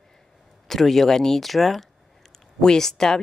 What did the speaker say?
Through Yoga Nidra, we establish